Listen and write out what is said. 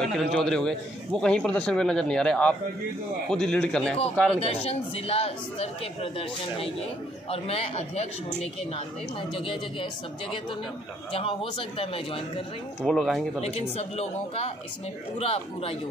किरण चौधरी हो गए, वो कहीं प्रदर्शन में नजर नहीं आ रहे। आप खुद ही लीड कर रहे हैं, तो कारण क्या है? प्रदर्शन जिला स्तर के प्रदर्शन है ये, और मैं अध्यक्ष होने के नाते मैं जगह जगह, सब जगह तो नहीं, जहाँ हो सकता है मैं ज्वाइन कर रही हूँ। तो वो लोग आएंगे, लेकिन सब लोगों का इसमें पूरा पूरा।